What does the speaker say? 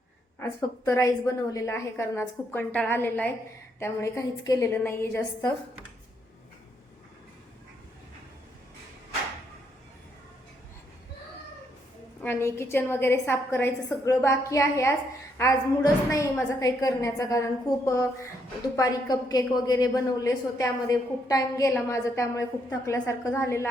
आज फक्त राईस बनवलेला आहे, कारण आज खूप कंटाळा आलेला आहे, त्यामुळे काहीच केलेलं नाही आहे जास्त. आणि किचन वगैरे साफ करायचं सगळं बाकी आहे आज. आज मूडच नाही माझा काही करण्याचा, कारण खूप दुपारी कपकेक वगैरे बनवले, सो त्यामध्ये खूप टाईम गेला माझा, त्यामुळे खूप थकल्यासारखं झालेलं.